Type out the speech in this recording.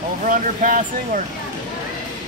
Over under passing or?